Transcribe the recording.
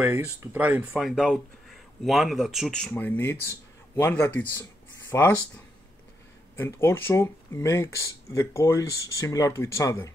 Ways to try and find out one that suits my needs, one that is fast and also makes the coils similar to each other.